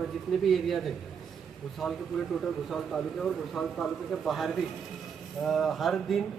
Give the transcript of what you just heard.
जितने भी एरिया थे भुसावल के पूरे टोटल भुसावल तालुके और भुसावल तालुके के बाहर भी हर दिन।